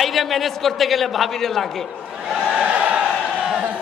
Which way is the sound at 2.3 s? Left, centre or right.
Right.